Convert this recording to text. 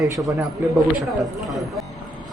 हिशोबाने आपले बघू शकतात.